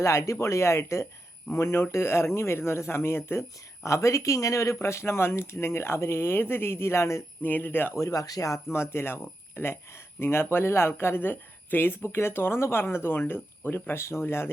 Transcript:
അടിപൊളിയായിട്ട് മുന്നോട്ട് ഇറങ്ങി വരുന്ന ഒരു സമയത്ത് അവർക്ക് ഇങ്ങനെ ഒരു പ്രശ്നം വന്നിട്ടുണ്ടെങ്കിൽ അവരേത് രീതിയിലാണ് നേരിടുക? ഒരു പക്ഷേ ആത്മഹത്യയിലാവും, അല്ലേ? നിങ്ങളെപ്പോലെയുള്ള ആൾക്കാർ ഇത് ഫേസ്ബുക്കിൽ തുറന്നു പറഞ്ഞതുകൊണ്ട് ഒരു പ്രശ്നവുമില്ലാതെ.